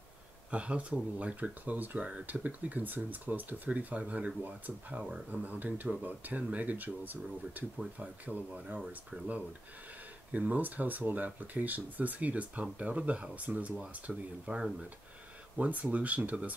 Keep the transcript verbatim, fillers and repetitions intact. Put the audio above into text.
A household electric clothes dryer typically consumes close to thirty-five hundred watts of power, amounting to about ten megajoules or over two point five kilowatt hours per load. In most household applications, this heat is pumped out of the house and is lost to the environment. One solution to this